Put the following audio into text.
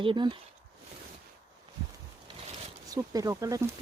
อยู่นั่น ซุปเป็ดเรากำลัง